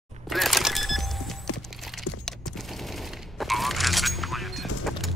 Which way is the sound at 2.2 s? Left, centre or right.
Centre.